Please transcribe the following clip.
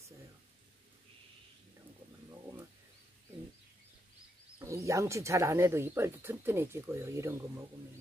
이런 것만 먹으면 양치 잘 안 해도 이빨도 튼튼해지고요. 이런 거 먹으면.